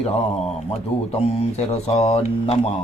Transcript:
శ్రీరామదూతం శిరసా నమామి.